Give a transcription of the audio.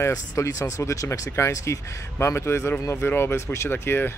Jest stolicą słodyczy meksykańskich. Mamy tutaj zarówno wyroby, spójrzcie, takie